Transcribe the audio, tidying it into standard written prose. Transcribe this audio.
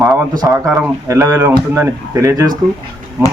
మా వంతు సహకారం ఎల్లవేళ ఉంటుందని తెలియజేస్తూ.